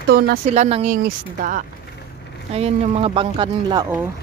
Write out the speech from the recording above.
Ito na sila nangingisda. Ayan yung mga bangka nila, oh.